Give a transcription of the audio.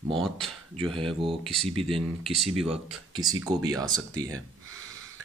मौत जो है वो किसी भी दिन, किसी भी वक्त, किसी को भी आ सकती है।